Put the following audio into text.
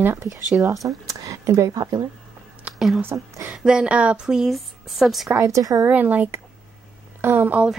Because she's awesome and very popular and awesome. Then please subscribe to her and like all of